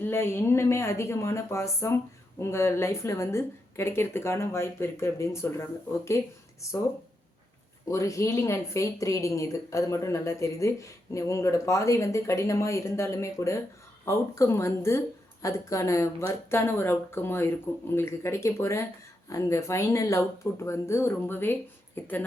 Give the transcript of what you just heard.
இல்லை இன்னுமே அதிகமான பாசம் உங்கள் லைஃப்பில் வந்து கிடைக்கிறதுக்கான வாய்ப்பு இருக்குது அப்படின்னு சொல்கிறாங்க. ஓகே, ஸோ ஒரு healing and faith reading இது. அது மட்டும் நல்லா தெரியுது. உங்களோட பாதை வந்து கடினமாக இருந்தாலுமே கூட அவுட்கம் வந்து அதுக்கான வர்த்தான ஒரு அவுட்கமாக இருக்கும். உங்களுக்கு கிடைக்க போகிற அந்த ஃபைனல் அவுட்புட் வந்து ரொம்பவே இத்தனை.